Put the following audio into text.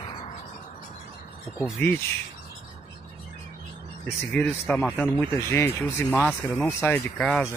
O Covid. Esse vírus está matando muita gente. Use máscara, não saia de casa.